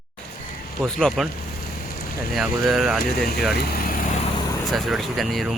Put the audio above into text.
पोचलो आपण. त्यांनी अगोदर आली होती त्यांची गाडी सासवडशी, त्यांनी रूम.